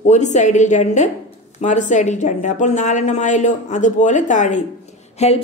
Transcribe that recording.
ഒരു സൈഡിൽ 2, മറു സൈഡിൽ 2, അപ്പോൾ നാലെണ്ണമായല്ലോ. അതുപോലെ താഴെ. ഹെൽപ്പ്.